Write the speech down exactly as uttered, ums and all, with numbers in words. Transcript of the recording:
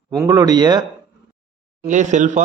உங்களுடைய நீங்களே செல்ஃபாக.